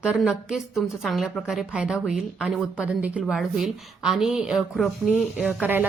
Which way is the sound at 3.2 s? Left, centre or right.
Centre.